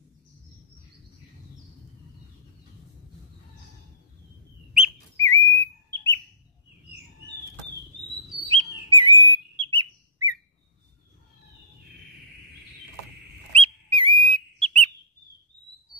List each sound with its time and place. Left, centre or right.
5.2 s bird: centre
8.5 s bird: centre
13.5 s whistle: right